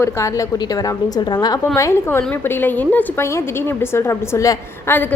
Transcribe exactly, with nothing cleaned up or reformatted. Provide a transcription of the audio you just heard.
ஒரு காரில் கூட்டிகிட்டு வரேன் அப்படின்னு சொல்கிறாங்க. அப்போ மயிலுக்கு ஒன்றுமே புரியல, என்னாச்சு பையன் திடீர்னு இப்படி சொல்கிற அப்படின்னு சொல்ல, அதுக்கு.